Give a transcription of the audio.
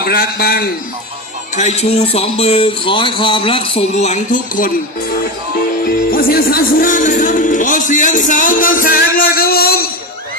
รักบ้าง ใครชูสองมือขอให้ความรักสมหวังทุกคน ขอเสียงสาวสุราษฎร์เลยครับ ขอเสียงสาวตาแสงเลยครับผม